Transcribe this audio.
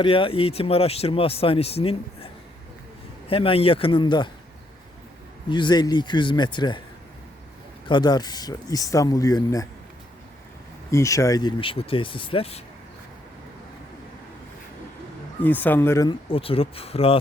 Sakarya Eğitim Araştırma Hastanesi'nin hemen yakınında 150-200 metre kadar İstanbul yönüne inşa edilmiş bu tesisler. İnsanların oturup rahat